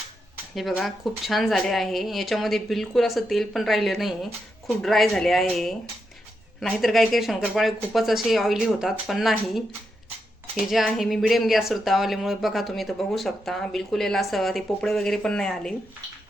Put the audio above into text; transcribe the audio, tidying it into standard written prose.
हे बघा, खूप छान झाले आहे. याच्यामध्ये बिलकुल असं तेल पण राहिलं नाही, खूप ड्राय झाले आहे. नाहीतर काही काही शंकरपाळे खूपच असे ऑइली होतात, पण नाही. हे जे आहे मी मिडियम गॅसवर तळल्यामुळे बघा, तुम्ही तर बघू शकता, बिलकुल याला असं ते पोपळे वगैरे पण नाही आले.